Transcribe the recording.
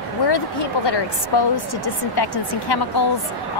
We're the people that are exposed to disinfectants and chemicals.